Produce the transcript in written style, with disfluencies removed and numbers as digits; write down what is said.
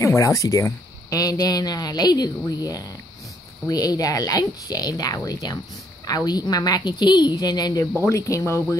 And what else you do? And then later we ate our lunch, and I was eating my mac and cheese, and then the bully came over.